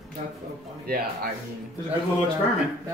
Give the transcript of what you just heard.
That's so funny. Yeah, I mean, It's a good little experiment.